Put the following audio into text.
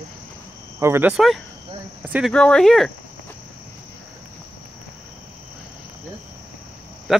Over this way? I see the grill right here. This?